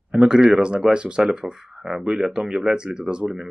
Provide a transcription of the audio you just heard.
Мы говорили, разногласия у саляфов были о том, является ли это дозволенным.